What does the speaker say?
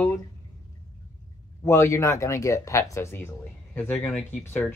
Well, you're not going to get pets as easily because they're going to keep searching.